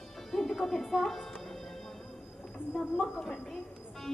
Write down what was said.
ఎందుకో తెలుసా? నమ్మకం అండి.